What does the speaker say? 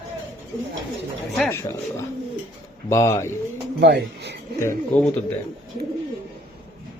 মাশাআল্লাহ। ভাই। ভাই। দেন কবুতর দেন।